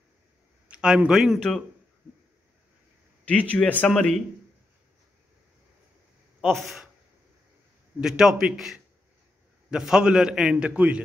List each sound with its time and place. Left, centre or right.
0.7 s a man's voice: centre
3.3 s a man's voice: centre
6.4 s speech: centre
8.0 s a man's voice: centre